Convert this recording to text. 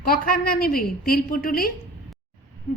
কখান না নিবি তিলপুটুলি?